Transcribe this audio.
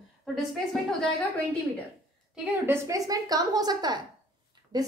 तो डिस्प्लेसमेंट हो जाएगा 20 मीटर, ठीक है। तो डिस्प्लेसमेंट कम हो सकता है।